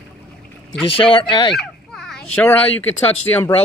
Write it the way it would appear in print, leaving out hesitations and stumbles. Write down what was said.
Just show her, hey, show her how you could touch the umbrella.